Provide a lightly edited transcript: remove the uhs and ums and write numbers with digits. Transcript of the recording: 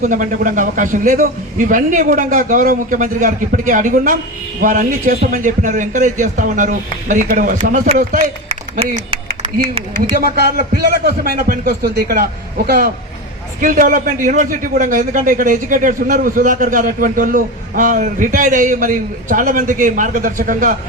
చేసుకుందామంటే కూడా అవకాశం లేదు. ఇవన్నీ కూడా గౌరవ ముఖ్యమంత్రి గారికి ఇప్పటికే అడిగున్నాం, వారు అన్ని చేస్తామని చెప్పినారు, ఎంకరేజ్ చేస్తా ఉన్నారు. మరి ఇక్కడ సమస్యలు వస్తాయి, మరి ఈ ఉద్యమకారుల పిల్లల కోసమైనా పనికొస్తుంది ఇక్కడ ఒక skill development university కూడా. ఎందుకంటే ఇక్కడ ఎడ్యుకేటెడ్స్ ఉన్నారు, సుధాకర్ గారు అటువంటి వాళ్ళు రిటైర్డ్ అయ్యి మరి చాలా మందికి మార్గదర్శకంగా.